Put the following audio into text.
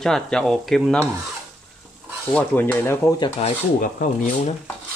ชาติจะออกเค็มนำ เพราะว่าส่วนใหญ่แล้วเขาจะขายคู่กับข้าวเหนียวนะ